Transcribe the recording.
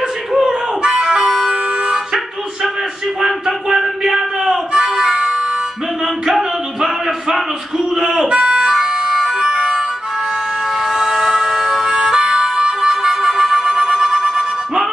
Sicuro! Se tu sapessi quanto ho guadagnato, mi mancano due pali a fare lo scudo. Ma